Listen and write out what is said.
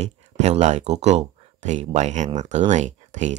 Theo lời của cô thì bài Hàn Mặc Tử này thì.